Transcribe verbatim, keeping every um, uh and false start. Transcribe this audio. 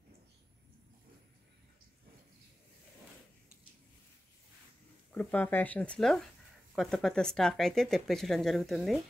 కృపా ఫ్యాషన్స్లో కొత్త కొత్త స్టాక్ అయితే తెప్పించడం జరుగుతుంది.